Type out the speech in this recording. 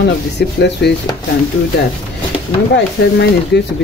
One of the simplest ways you can do that. Remember I said mine is going to be